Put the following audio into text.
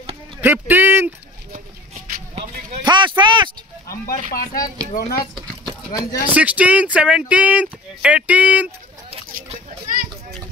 15th, fast fast. Ambar Pathak, Raunak Ranjan. 16th, 17th, 18th.